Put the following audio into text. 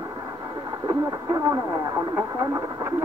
We are still on air on FM.